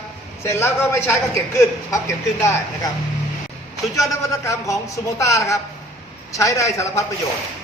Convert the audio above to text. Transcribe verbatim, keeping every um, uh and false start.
เสร็จแล้วก็ไม่ใช้ก็เก็บขึ้นพับเก็บขึ้นได้นะครับ สุดยอดนวัตกรรมของซูโมต้านะครับ ใช้ได้สารพัดประโยชน์